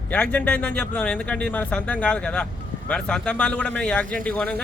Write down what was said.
Accident అయిందని చెప్తున్నాం, ఎందుకంటే ఇది మన సొంతం కాదు కదా. మన సొంతం వాళ్ళు కూడా మేము యాక్సిడెంట్ కొనం.